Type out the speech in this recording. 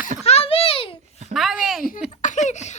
Haven! Haven.